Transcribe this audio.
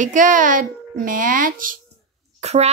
Good. Match.